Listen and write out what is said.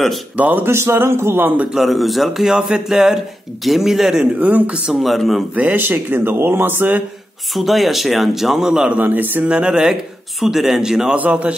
Dalgıçların kullandıkları özel kıyafetler, gemilerin ön kısımlarının V şeklinde olması, suda yaşayan canlılardan esinlenerek su direncini azaltacak.